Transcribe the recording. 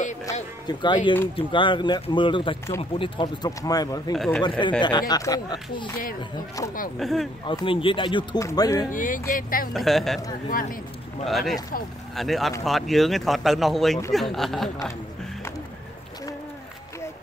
ជួនកាលយើងជួនកាលអ្នកមើលទៅថាចំពុននេះថតពីស្រុកខ្មែរបើឃើញគាត់ និយាយពូនិយាយពូ ឲ្យគ្នានិយាយដាក់ YouTube មិន និយាយទៅគាត់នេះ អានេះអត់ថតយើងទេថតទៅនោះវិញ។